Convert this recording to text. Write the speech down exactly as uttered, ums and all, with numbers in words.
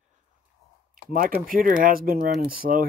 My computer has been running slow.